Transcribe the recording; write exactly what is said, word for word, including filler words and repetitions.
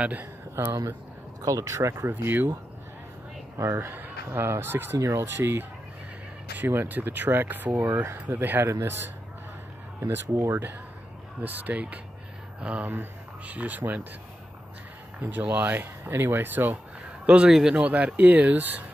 Um, it's called a trek review. Our uh, sixteen-year-old, she she went to the trek for that they had in this in this ward, this stake. Um, she just went in July. Anyway, so those of you that know what that is,